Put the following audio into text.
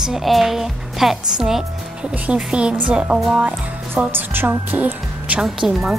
A pet snake. He feeds it a lot, so it's chunky. Chunky monkey.